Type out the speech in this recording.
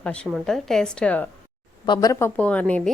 అవకాశం ఉంటుంది. టేస్ట్ బొబ్బరి పప్పు అనేది.